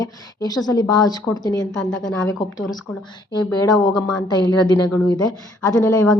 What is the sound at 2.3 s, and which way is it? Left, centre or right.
Speech, centre.